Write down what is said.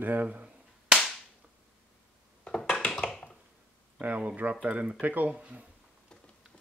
Have. Now we'll drop that in the pickle.